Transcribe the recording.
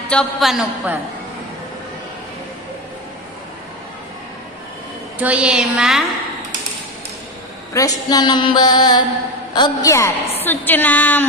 54 ઉપર જોઈએ. એમાં પ્રશ્ન નંબર 11, સૂચના.